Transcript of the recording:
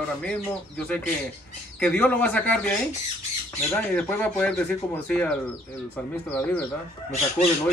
Ahora mismo, yo sé que Dios lo va a sacar de ahí, ¿verdad? Y después va a poder decir, como decía el salmista David, ¿verdad? Me sacó del hoyo.